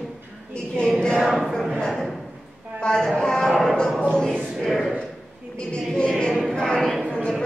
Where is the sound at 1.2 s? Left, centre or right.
Centre.